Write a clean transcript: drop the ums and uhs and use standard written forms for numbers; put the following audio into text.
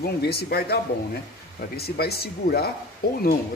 Vamos ver se vai dar bom, né? Para ver se vai segurar ou não.